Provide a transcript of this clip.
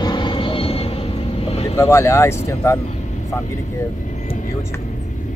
Para poder trabalhar e sustentar a família que é humilde.